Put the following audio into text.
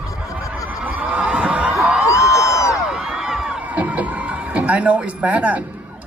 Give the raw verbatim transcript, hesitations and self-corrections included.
I know it's bad อะ.